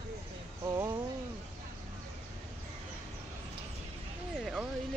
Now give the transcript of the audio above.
Oh. Oh, ile.